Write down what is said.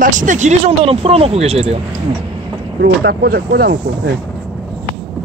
낚싯대 길이 정도는 풀어놓고 계셔야 돼요. 그리고 딱 꽂아놓고. 네.